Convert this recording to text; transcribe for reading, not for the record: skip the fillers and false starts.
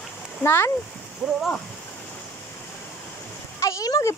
Nan? Buro na. Ay, imo.